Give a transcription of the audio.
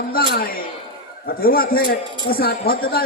ได้ ถือว่าเทพปราสาทขอนจะได้